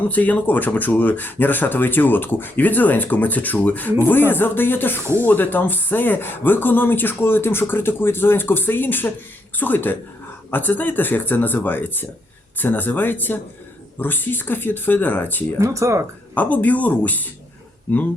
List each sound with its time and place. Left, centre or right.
0.1 s speech: centre
15.6 s speech: right
16.3 s speech: centre